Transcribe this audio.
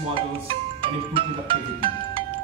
Models and improve productivity.